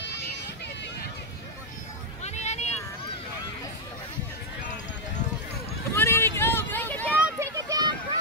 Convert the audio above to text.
Come on, Annie. Come on, Annie, go! Take it down, take it down!